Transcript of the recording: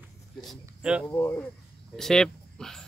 Yuk. Sip.